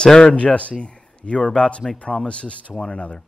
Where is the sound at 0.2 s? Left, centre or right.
Left.